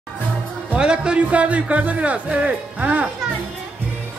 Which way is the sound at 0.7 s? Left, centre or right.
Centre.